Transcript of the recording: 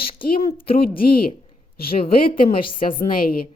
Тяжкім труді живитимешся з неї.